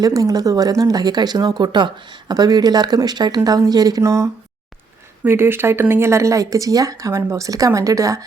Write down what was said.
നിങ്ങളിതുപോലെ ഒന്ന് ഉണ്ടാക്കി കഴിച്ച് നോക്കൂ കേട്ടോ. അപ്പോൾ വീഡിയോ എല്ലാവർക്കും ഇഷ്ടമായിട്ടുണ്ടാവും എന്ന് വിചാരിക്കണു. വീഡിയോ ഇഷ്ടമായിട്ടുണ്ടെങ്കിൽ എല്ലാവരും ലൈക്ക് ചെയ്യുക, കമൻറ്റ് ബോക്സിൽ കമൻറ്റ് ഇടുക.